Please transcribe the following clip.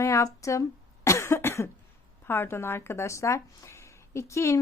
Yaptım. Pardon arkadaşlar. 2 ilmek.